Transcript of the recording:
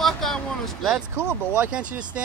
Fuck I want to stand. That's cool, but why can't you just stand?